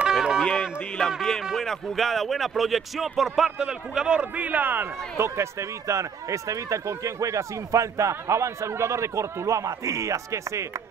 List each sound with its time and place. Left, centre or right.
0.0 s music: centre
0.5 s a sound: centre
1.6 s speech: centre; by 10.6 s right